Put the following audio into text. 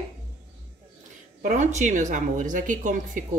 Prontinho, meus amores. Aqui como que ficou.